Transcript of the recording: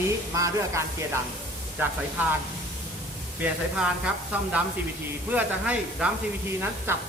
นี้มาด้วยอาการเกียร์ดังจากสายพาน เปลี่ยนสายพานครับซ่อม drum CVT เพื่อจะให้ drum CVT นั้นจับ